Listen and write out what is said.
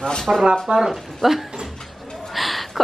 Lapar, lapar. Kok